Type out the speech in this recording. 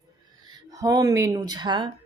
हम मीनू झा।